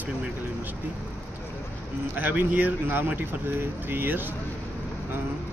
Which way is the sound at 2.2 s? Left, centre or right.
Right.